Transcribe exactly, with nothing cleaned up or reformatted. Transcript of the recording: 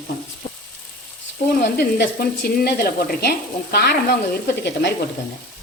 Spoon வந்து இந்த spoon சின்னதில் போட்டிருக்கேன். உங்கள் காரம்லாம் உங்கள் விருப்பத்துக்கு ஏற்ற மாதிரி போட்டுக்கோங்க.